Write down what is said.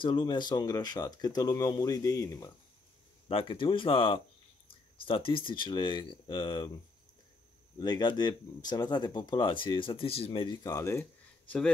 Lume s-a îngrășat, câtă lume a murit de inimă. Dacă te uiți la statisticile legate de sănătatea populației, statistici medicale, se vede.